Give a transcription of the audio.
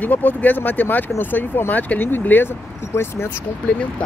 Língua portuguesa, matemática, noções de informática, língua inglesa e conhecimentos complementares.